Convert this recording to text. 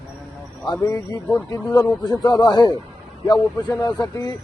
आम्ही जी 2-3 दिवसात उपोषण चालू आहे, या उपोषणासाठी.